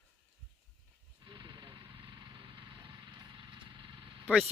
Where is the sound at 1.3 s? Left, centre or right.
Right.